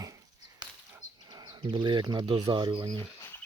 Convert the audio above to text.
Були як на дозарюванні.